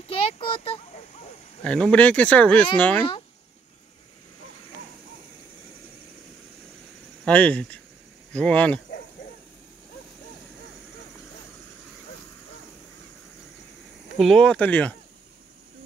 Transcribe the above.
Que, Cuta? Aí não brinca em serviço não, hein? Aí, gente. Joana. Pulou outra ali, ó.